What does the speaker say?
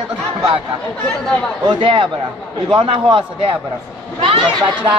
Da vaca. Ô, Débora, igual na roça, Débora. Só vai tirar.